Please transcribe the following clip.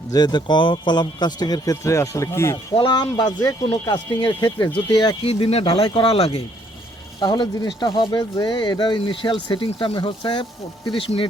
যে column casting এর ক্ষেত্রে আসলে কি? কলাম বা যে কোনো কাস্টিং এর ক্ষেত্রে যদি একই দিনে ঢালাই করা লাগে, তাহলে জিনিসটা হবে যে এটা ইনিশিয়াল সেটিংটা হচ্ছে 30 মিনিট।